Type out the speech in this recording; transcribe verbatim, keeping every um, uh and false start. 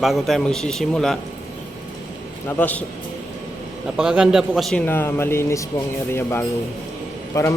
Bago tayo magsisimula, napas, napakaganda po kasi na malinis po ang area bago para.